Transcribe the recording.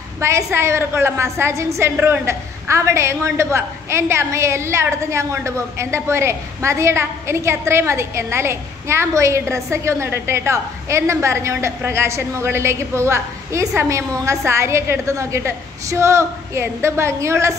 വയസ്സായവർക്കുള്ള massaging സെന്ററും ഉണ്ട്, അവിടെയും കൊണ്ടുപോകാം. എന്റെ അമ്മയെ എല്ലായിടത്തും ഞാൻ കൊണ്ടുപോകും. എന്താ പോരെ? മതിയടാ, എനിക്ക് അത്രയും മതി. എന്നാലേ ഞാൻ പോയി ഈ ഡ്രസ്സൊക്കെ ഒന്ന് ഇടട്ടെ കേട്ടോ എന്നും പറഞ്ഞുകൊണ്ട് പ്രകാശൻ മുകളിലേക്ക് പോവുക. ഈ സമയം മൂങ്ങ സാരിയൊക്കെ എടുത്ത് നോക്കിയിട്ട് ഷോ, എന്ത് ഭംഗിയുള്ള